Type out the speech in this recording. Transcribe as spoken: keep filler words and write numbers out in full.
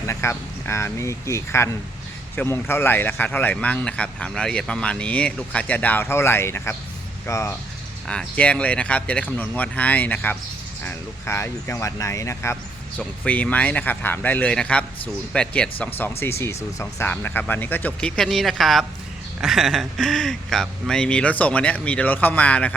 นะครับอ่ามีกี่คันชั่วโมงเท่าไหร่ราคาเท่าไหร่มั่งนะครับ ถามรายละเอียดประมาณนี้ ลูกค้าจะดาวน์เท่าไหร่นะครับ ก็อ่าแจ้งเลยนะครับ จะได้คำนวณงวดให้นะครับอ่าลูกค้าอยู่จังหวัดไหนนะครับ ส่งฟรีไหมนะครับ ถามได้เลยนะครับ ศูนย์ แปด เจ็ด สอง สอง สี่ สี่ ศูนย์ สอง สาม นะครับ วันนี้ก็จบคลิปแค่นี้นะครับ ครับไม่มีรถส่งวันนี้มีแต่รถเข้ามานะครับ